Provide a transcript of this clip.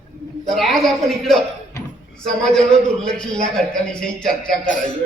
तर आज आपण इकडं समाजानं दुर्लक्षिलेल्या घटकांविषयी चर्चा करायला.